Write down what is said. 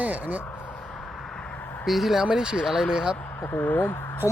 ๆอันเนี้ย ปีที่แล้วไม่ได้ฉีดอะไรเลยครับโอ้โหผม